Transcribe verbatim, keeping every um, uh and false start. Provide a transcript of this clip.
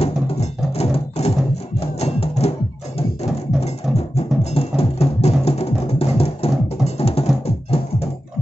(no speech)